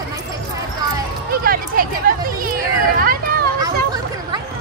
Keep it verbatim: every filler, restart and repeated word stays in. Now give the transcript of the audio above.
He got Detective of the Year. I know. I was looking right.